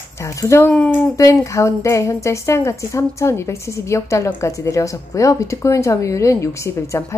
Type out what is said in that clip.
자, 조정된 가운데 현재 시장가치 3,272억 달러까지 내려섰고요. 비트코인 점유율은 61.8%.